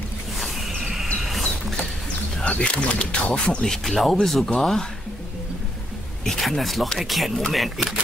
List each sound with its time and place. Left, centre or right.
0.4 s a sound: centre
2.4 s speech: left
3.6 s speech: centre
6.2 s speech: centre